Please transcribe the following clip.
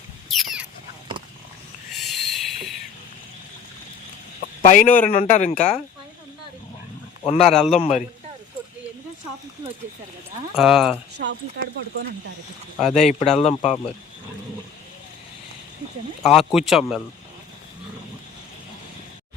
పైన ఎవరైనా ఉంటారు ఇంకా? ఉన్నారు, వెళ్దాం మరి. ఎందుకంటే షాపులు క్లోజ్ చేశారు కదా, షాపుల కాడ పడుకొని ఉంటారు. అదే ఇప్పుడు వెళ్దాం పా మరి. కూర్చొని. కూర్చోం వెళ్దాం.